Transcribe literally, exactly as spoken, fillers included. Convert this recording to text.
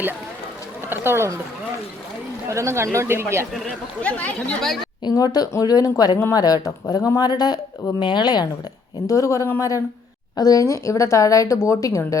ഇല്ല, അത്രത്തോളം ഉണ്ട്. ഓരോന്നും കണ്ടോണ്ടിരിക്കുക. ഇങ്ങോട്ട് മുഴുവനും കുരങ്ങന്മാരാണ് കേട്ടോ. കുരങ്ങന്മാരുടെ മേളയാണ് ഇവിടെ. എന്തോരു കുരങ്ങന്മാരാണ്. അത് കഴിഞ്ഞ് ഇവിടെ താഴായിട്ട് ബോട്ടിംഗ് ഉണ്ട്.